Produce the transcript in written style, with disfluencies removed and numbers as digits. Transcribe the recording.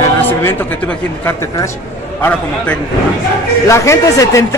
El recibimiento que tuve aquí en Cartel Crash, ahora como técnico. La gente se te